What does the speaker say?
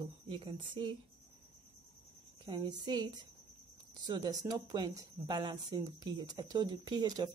You can see, can you see it? So there's no point balancing the pH. I told you pH of